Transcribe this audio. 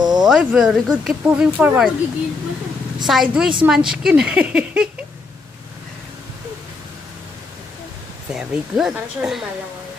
Oy, very good. Keep moving forward. Sideways, munchkin. Very good. Parang siya lumalangoy.